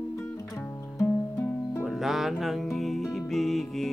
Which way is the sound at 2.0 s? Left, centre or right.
Centre.